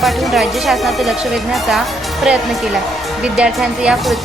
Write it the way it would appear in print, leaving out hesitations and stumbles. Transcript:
पाठवून राज्य शासनाचं लक्ष वेधण्याचा प्रयत्न केला. विद्यार्थ्यांचे या.